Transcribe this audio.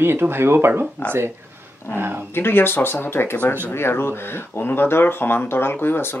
এইটো ভাবিব পাৰোঁ যে কিন্তু ইয়াৰ চৰ্চা হোৱাটো একেবাৰে জৰুৰী আৰু অনুবাদৰ সমান্তৰালকৈও আচলতে।